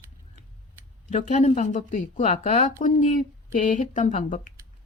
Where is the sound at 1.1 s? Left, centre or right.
Left.